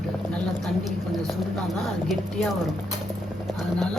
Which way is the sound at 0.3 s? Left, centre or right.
Centre.